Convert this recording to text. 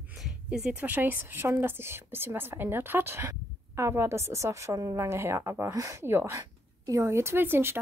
Ihr seht wahrscheinlich schon, dass sich ein bisschen was verändert hat. Aber das ist auch schon lange her, aber ja. Ja, jetzt will ich den Stall.